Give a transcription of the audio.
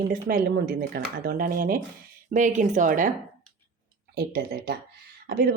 Smell മുന്തി നിൽക്കണം. അതുകൊണ്ടാണ് ഞാൻ ബേക്കിംഗ് സോഡ ഇട്ടത് കേട്ടോ. അപ്പോൾ ഇത്.